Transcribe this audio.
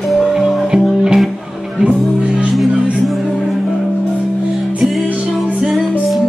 Budzisz mnie znów tysiącem słów.